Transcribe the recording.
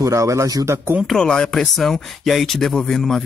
Ela ajuda a controlar a pressão e aí te devolvendo uma